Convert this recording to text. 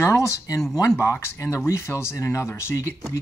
Journals in one box and the refills in another. So you